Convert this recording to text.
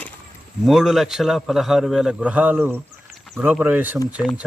3,16,000 గృహాలు గృహప్రవేశం చేయించాం.